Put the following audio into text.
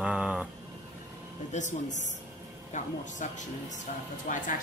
But this one's got more suction and stuff. That's why it's actually.